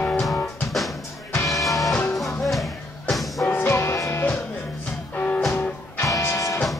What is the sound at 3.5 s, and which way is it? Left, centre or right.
Music, left.